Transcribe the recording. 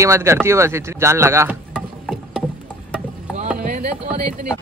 मत करती हो, बस इतनी जान लगा।